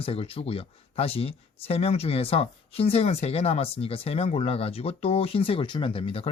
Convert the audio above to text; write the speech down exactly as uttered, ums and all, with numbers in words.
색을 주고요. 다시 세 명 중에서 흰색은 세 개 남았으니까 세 명 골라가지고 또 흰색을 주면 됩니다.